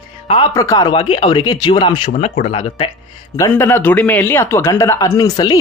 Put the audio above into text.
ಆ ಪ್ರಕಾರವಾಗಿ ಅವರಿಗೆ ಜೀವನಾಂಶವನ್ನು ಕೊಡಲಾಗುತ್ತೆ. ಗಂಡನ ದುಡಿಮೆಯಲ್ಲಿ ಅಥವಾ ಗಂಡನ ಅರ್ನಿಂಗ್ಸ್ ಅಲ್ಲಿ.